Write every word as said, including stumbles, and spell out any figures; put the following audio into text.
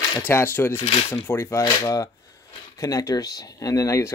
attached to it. This is just some forty-five uh, connectors, and then I just